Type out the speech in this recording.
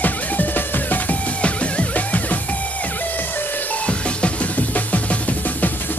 (no speech)